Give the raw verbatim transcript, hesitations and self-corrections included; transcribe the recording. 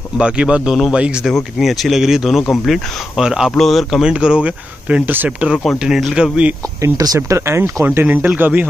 बाकी बात दोनों बाइक्स देखो कितनी अच्छी लग रही है, दोनों कंप्लीट। और आप लोग अगर कमेंट करोगे तो इंटरसेप्टर और कॉन्टिनेंटल का भी, interceptor and continental का भी।